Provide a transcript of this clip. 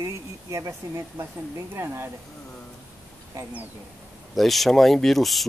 E abre a semente bastante bem granada. Carinha dele. Daí chama Imbiruçu.